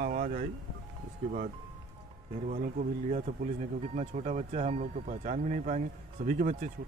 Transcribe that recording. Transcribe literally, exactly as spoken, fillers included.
आवाज़ आई, उसके बाद घर वालों को भी लिया था पुलिस ने, क्योंकि इतना छोटा बच्चा है, हम लोग तो पहचान भी नहीं पाएंगे, सभी के बच्चे छोटे।